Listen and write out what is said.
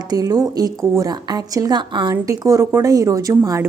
ఈ కూర యాక్చువల్గా ఆంటీ కూర కూడా ఈరోజు మాడి.